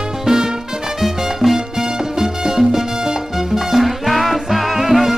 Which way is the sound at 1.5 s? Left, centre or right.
Centre.